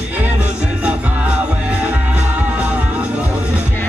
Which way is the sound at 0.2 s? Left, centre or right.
Centre.